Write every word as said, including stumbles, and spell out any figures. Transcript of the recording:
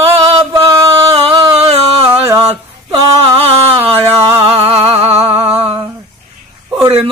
পায়া। ওরে।